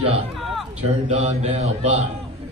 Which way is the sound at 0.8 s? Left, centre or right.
Centre.